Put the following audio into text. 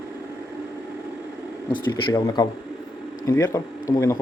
Ось тільки що я вмикав інвертор, тому він.